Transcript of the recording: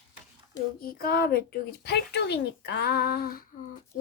여기가 몇 쪽이지? 8쪽이니까.